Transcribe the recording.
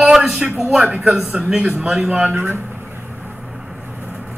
All this shit for what? Because it's some niggas money laundering.